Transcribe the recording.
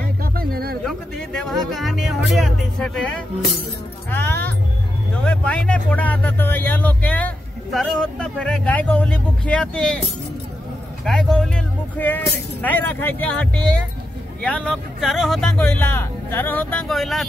योक दी देवा कहानी होडी आती सेटे। का जोवे पाई नाही पोडा आता तो या लोके चारो होता फेरे गाय गवली बुखी आती। गाय गवली बुखी नाही राखाय त्या हाटी या लोक चारो होता गोयला, चारो होता गोयला।